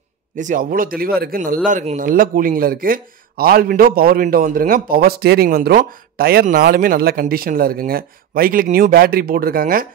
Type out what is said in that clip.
AC அவ்வளோ தெளிவாக இருக்குது, நல்லா இருக்குங்க, நல்ல கூலிங்கில் இருக்குது. All window power window வந்துருங்க, பவர் ஸ்டேரிங் வந்துடும். டயர் நாலுமே நல்ல கண்டிஷனில் இருக்குங்க. வெஹிக்கிளுக்கு நியூ பேட்டரி போட்டிருக்காங்க.